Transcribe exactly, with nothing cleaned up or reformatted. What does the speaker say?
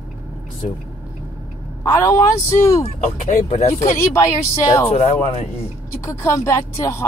Soup. I don't want soup. Okay, but that's what, You could eat by yourself. That's what I want to eat. You could come back to the